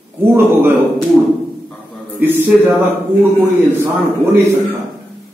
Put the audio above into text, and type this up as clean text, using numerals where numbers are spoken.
कूड़ हो गए हो, कूड़। इससे ज्यादा कूड़ कोई इंसान हो नहीं सकता।